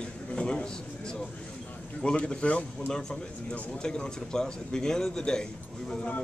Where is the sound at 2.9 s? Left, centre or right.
Centre.